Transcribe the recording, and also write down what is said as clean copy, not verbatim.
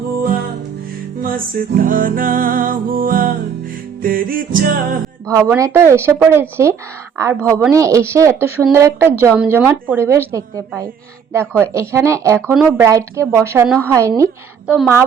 हुआ मस्ताना हुआ तेरी चाह। ভবনে তো এসে পড়েছি, আর ভবনে এসে এত সুন্দর একটা জমজমাট পরিবেশ দেখতে পাই। দেখো, এখানে এখনও ব্রাইডকে বসানো হয়নি, তো মা।